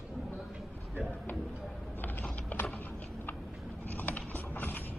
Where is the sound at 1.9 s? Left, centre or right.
Left.